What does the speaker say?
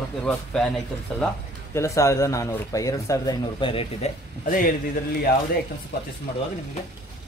ಇರುವ fan items ಎಲ್ಲ ಇದೆಲ್ಲ 1400 ರೂಪಾಯಿ, 2500 ರೂಪಾಯಿ ರೇಟ್ ಇದೆ. ಅದೇ ಹೇಳಿದ್ದು, ಇದರಲ್ಲಿ ಯಾವುದೇ ಐಟಮ್ಸ್ ಪರ್ಚೇಸ್ ಮಾಡುವಾಗ ನಿಮಗೆ.